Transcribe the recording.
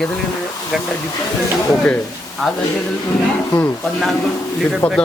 గేదెలు గంట డిఫరెన్స్ ఉంది. ఆరు గేదెలు ఉంది. 14 లీటర్.